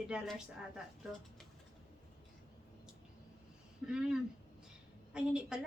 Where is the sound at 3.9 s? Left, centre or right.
Centre.